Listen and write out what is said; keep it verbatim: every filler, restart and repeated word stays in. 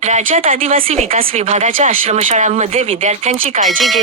राज्यात आदिवासी विकास विभागाच्या आश्रमशाळांमध्ये विद्यार्थ्यांची काळजी.